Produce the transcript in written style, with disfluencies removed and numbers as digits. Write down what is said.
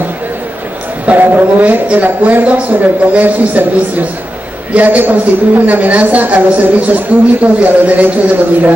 Para promover el acuerdo sobre el comercio y servicios, ya que constituye una amenaza a los servicios públicos y a los derechos de los migrantes.